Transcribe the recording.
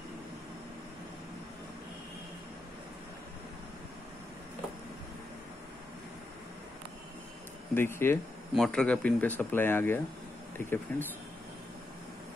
देखिए मोटर का पिन पे सप्लाई आ गया। ठीक है फ्रेंड्स।